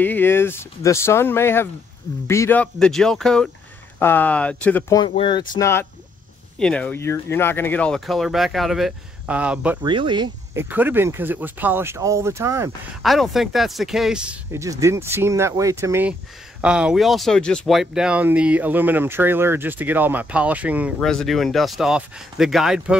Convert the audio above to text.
Is the sun may have beat up the Gelcoat to the point where it's not, you know, you're not going to get all the color back out of it. But really, it could have been because it was polished all the time. I don't think that's the case. It just didn't seem that way to me. We also just wiped down the aluminum trailer just to get all my polishing residue and dust off. The guide post.